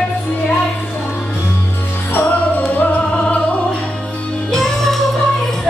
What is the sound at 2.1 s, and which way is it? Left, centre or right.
Music, left.